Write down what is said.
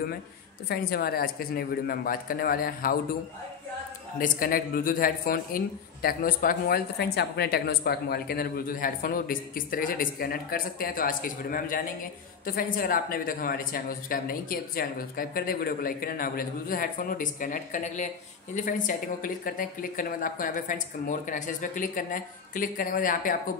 में। तो फ्रेंड्स, हमारे आज के इस नए वीडियो में हम बात करने वाले हैं how to disconnect Bluetooth headphone in Tecno Spark mobile. तो फ्रेंड्स, आप अपने Tecno Spark mobile के अंदर ब्लूटूथ हेडफोन को किस तरह से डिस्कनेक्ट कर सकते हैं, तो आज के इस वीडियो में हम जानेंगे। तो फ्रेंड्स, अगर आपने अभी तक हमारे चैनल को सब्सक्राइब नहीं किया तो चैनल को सब्सक्राइब कर दे, वीडियो को लाइक करना ना भूलें। तो ब्लूटूथ हेडफोन को डिस्कनेक्ट करने के लिए यदि फ्रेंड्स सेटिंग को क्लिक करते हैं, क्लिक करने के बाद आपको यहाँ पे फ्रेंड्स मोर कनेक्शन पे क्लिक करना है। क्लिक करने के बाद यहाँ पे आपको